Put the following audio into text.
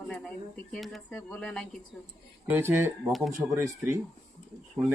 বলে নাই, দেখিয়ে যাচ্ছে, বলে নাই কিছু। রয়েছে ভকম সবরের স্ত্রী, শুনলে।